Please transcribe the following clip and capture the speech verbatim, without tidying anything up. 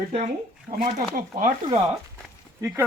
పెట్టాము. టమాటాతో పాటుగా ఇక్కడ.